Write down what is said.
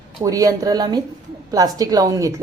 पुरी यंत्राला मी प्लास्टिक लावून घेतलं.